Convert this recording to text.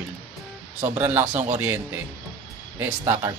Sobrang lakas ng kuryente, eh stock carb.